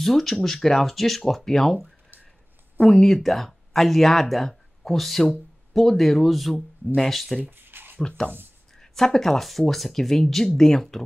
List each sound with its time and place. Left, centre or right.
0.0 s speech: centre
7.4 s a sound: right
8.2 s speech: centre